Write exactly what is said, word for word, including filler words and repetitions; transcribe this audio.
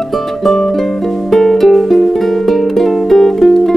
(no speech)